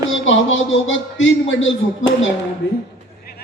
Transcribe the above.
भावा दोघं 3 महिने झोपलो नाही आम्ही.